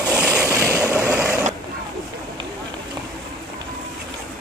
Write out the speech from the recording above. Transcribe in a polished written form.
(no speech)